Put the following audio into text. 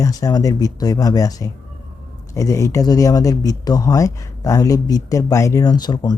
আছে আমাদের বৃত্ত এভাবে আছে, এই যে এইটা যদি আমাদের বৃত্ত হয় তাহলে বৃত্তের বাইরের অঞ্চল কোনটা?